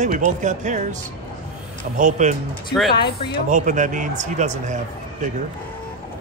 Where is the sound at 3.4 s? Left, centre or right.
Right.